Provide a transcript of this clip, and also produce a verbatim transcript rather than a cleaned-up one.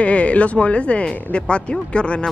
Eh, los muebles de, de patio que ordenamos.